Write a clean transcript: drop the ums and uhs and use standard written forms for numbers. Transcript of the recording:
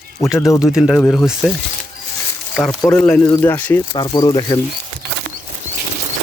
ওইটা দিয়েও 2-3 টাকা বের হচ্ছে। তারপরের লাইনে যদি আসি, তারপরেও দেখেন।